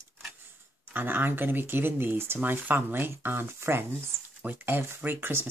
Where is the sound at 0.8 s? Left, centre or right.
Right.